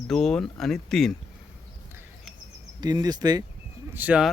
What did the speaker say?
2 आणि 3, 3 दिसते, 4.